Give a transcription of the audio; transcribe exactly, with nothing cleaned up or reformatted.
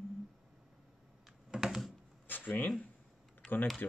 Screen, connect your